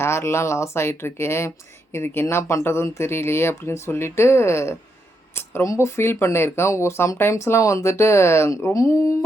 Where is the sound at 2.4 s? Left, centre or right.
Left.